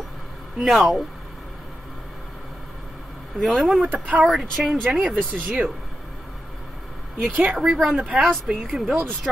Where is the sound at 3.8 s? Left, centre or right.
Right.